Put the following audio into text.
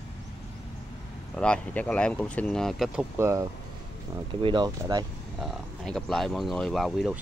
Rồi thì chắc có lẽ em cũng xin kết thúc cái video tại đây. Hẹn gặp lại mọi người vào video.